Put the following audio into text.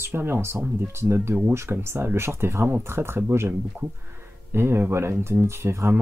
Super bien ensemble, des petites notes de rouge comme ça. Le short est vraiment très très beau, j'aime beaucoup. Et voilà, une tenue qui fait vraiment